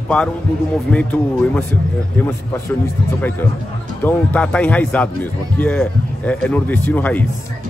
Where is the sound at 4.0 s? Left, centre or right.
Centre.